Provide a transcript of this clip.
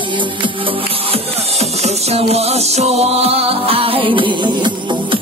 就像我说爱你。